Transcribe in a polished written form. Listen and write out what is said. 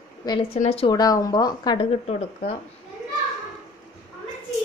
വെളിച്ചെണ്ണ ചൂടാവുമ്പോൾ കടുക് ഇട്ട് കൊടുക്കുക.